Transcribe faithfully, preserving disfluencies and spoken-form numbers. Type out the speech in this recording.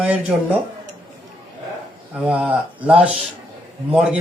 এর জন্য আহ, লাশ মর্গে।